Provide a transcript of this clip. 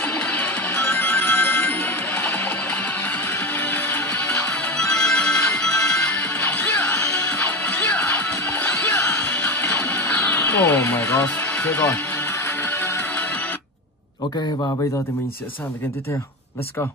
Oh my god, chết rồi. Ok, và bây giờ thì mình sẽ sang cái game tiếp theo. Let's go.